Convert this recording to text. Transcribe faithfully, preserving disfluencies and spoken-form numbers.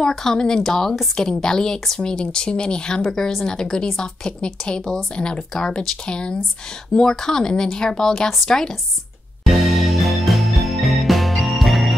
More common than dogs getting bellyaches from eating too many hamburgers and other goodies off picnic tables and out of garbage cans. More common than hairball gastritis.